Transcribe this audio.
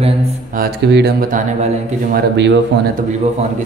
Friends, आज के video हम बताने वाले हैं कि जो हमारा वीवो फ़ोन है तो वीवो फ़ोन की।